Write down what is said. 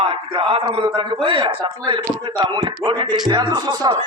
గ్రహాసములు తగ్గిపోయి షట్ల వెళ్ళి పంపిద్దాము. రోడ్డు అందరూ చూస్తారు.